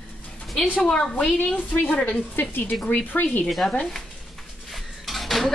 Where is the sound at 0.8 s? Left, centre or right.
Centre.